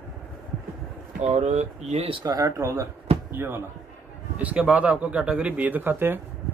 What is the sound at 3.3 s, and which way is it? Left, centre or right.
Speech, right.